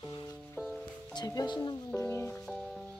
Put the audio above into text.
재배하시는 분 중에.